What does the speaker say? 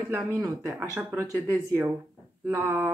La minute, așa procedez eu. La